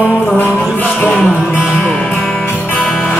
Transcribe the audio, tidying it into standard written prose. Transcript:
Understand.